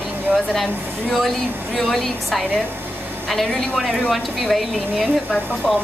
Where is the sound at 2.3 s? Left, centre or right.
Centre.